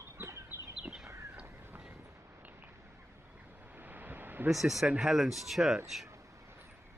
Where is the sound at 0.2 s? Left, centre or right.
Right.